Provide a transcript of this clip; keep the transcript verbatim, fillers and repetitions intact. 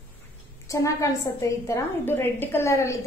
ಚೆನ್ನಾಗಿ ಕಾಣಿಸುತ್ತೆ ಈ ತರ. ಇದು ರೆಡ್ ಕಲರ್ ಅಲ್ಲಿ.